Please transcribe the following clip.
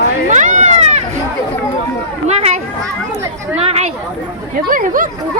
मा हाय, मा हाय. हे बघ, हे बघ.